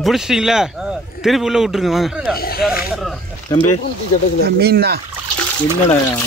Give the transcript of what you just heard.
பிடிச்சிட்டீங்களா? திருப்பி உள்ள விட்டுருங்க வாங்க. தம்பி மீன் தான். என்னடா?